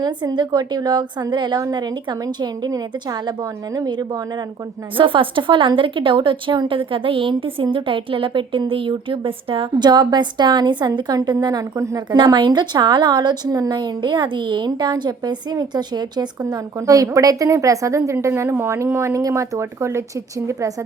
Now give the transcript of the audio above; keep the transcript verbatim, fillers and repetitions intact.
సింధు కోటి వ్లాగ్స్. అందరూ ఎలా ఉన్నారండి? కమెంట్ చేయండి. నేనైతే చాలా బాగున్నాను, మీరు బాగున్నారు అనుకుంటున్నాను. So first of all అందరికీ డౌట్ వచ్చే ఉంటది కదా, ఏంటి సింధు టైటిల్ ఎలా పెట్టింది, యూట్యూబ్ బెస్టా జాబ్ బెస్టా అని సందుకు అంటుందని అనుకుంటున్నారు కదా. నా మైండ్ లో చాలా ఆలోచనలు ఉన్నాయండి, అది ఏంటా అని చెప్పేసి మీతో షేర్ చేసుకుందాం అనుకుంటున్నాను. ఇప్పుడైతే నేను ప్రసాదం తింటున్నాను. మార్నింగ్ మార్నింగ్ మా తోటకోళ్ళు వచ్చి ఇచ్చింది ప్రసాదం.